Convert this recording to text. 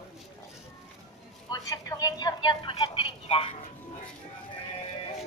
우측 통행 협력 부탁드립니다.